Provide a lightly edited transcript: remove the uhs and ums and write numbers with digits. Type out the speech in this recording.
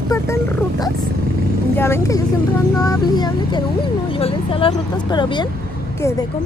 Experta en rutas. Ya ven que yo siempre ando hable y hable que uy, no, yo le sé a las rutas, pero bien, quedé con